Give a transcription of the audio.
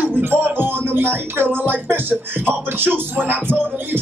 Revolver on him, now he feeling like Bishop. Off of juice when I told him he.